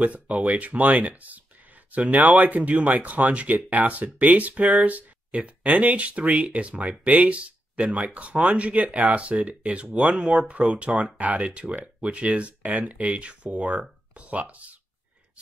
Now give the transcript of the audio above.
With OH minus. So now I can do my conjugate acid base pairs. If NH3 is my base, then my conjugate acid is one more proton added to it, which is NH4 plus.